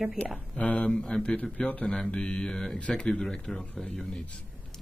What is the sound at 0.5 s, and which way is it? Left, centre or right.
Speech, left.